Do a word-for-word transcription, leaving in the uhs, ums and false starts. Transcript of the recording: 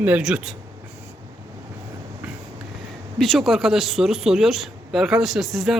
Mevcut. Birçok arkadaş soru soruyor ve arkadaşlar, sizden